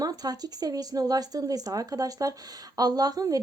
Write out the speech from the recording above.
Tahkik seviyesine ulaştığında ise arkadaşlar Allah'ın ve